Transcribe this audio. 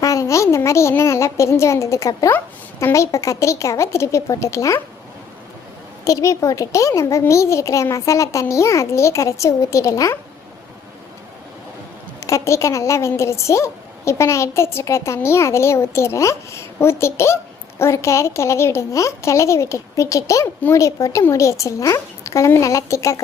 பாருங்கள், இந்த மாதிரி எண்ணெய் நல்லா பிரிஞ்சு வந்ததுக்கப்புறம் நம்ம இப்போ கத்திரிக்காவை திருப்பி போட்டுக்கலாம். திருப்பி போட்டுட்டு நம்ம மீதி இருக்கிற மசாலா தண்ணியும் அதுலேயே கரைச்சி ஊற்றிடலாம். கத்திரிக்காய் நல்லா வெந்துருச்சு. இப்போ நான் எடுத்து வச்சுருக்கிற தண்ணியும் அதிலேயே ஊற்றிடுறேன். ஊற்றிட்டு ஒரு கிளறி கிளறி விடுங்க. கிளறி விட்டுட்டு மூடி போட்டு மூடி வச்சிடலாம். குழம்பு நல்லா திக்காக.